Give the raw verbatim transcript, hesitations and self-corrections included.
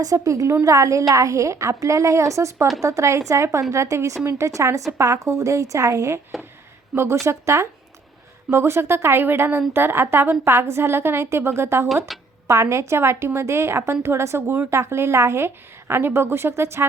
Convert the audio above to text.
असं पिघलून राहिलेलं आहे. आपल्याला हे असंच परतत राहायचं आहे. पंधरा ते वीस मिनटं छान असं पाक होऊ द्यायचं आहे. बघू शकता बघू शकता काही वेळानंतर आता आपण पाक झाला का नाही ते बघत आहोत. पाण्याच्या वाटीमध्ये आपण थोडासा गूळ टाकलेला आहे आणि बघू शकता छान.